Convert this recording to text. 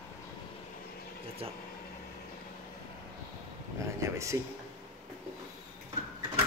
Rất rộng. Nhà vệ sinh.